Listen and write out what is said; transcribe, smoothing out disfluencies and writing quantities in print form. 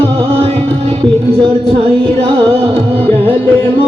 পিঞ্জর ছাইরা গেলে।